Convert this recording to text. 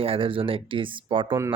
এদের জন্য একটি স্পটন।